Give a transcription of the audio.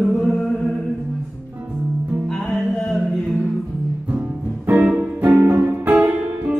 Words, I love you.